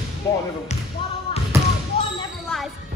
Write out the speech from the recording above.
Ball never. Ball don't lie. Ball never lies.